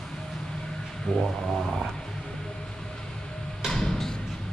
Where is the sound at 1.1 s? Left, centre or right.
Centre.